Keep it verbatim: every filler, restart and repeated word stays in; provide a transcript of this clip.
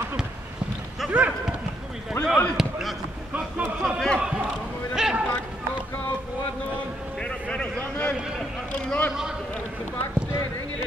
Komm, komm, komm, komm! Wieder kompakt, Block auf, Ordnung. Zusammen, Achtung, läuft! Kompakt stehen, enge.